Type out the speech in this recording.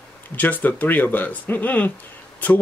Just the three of us. Mm-mm. Two.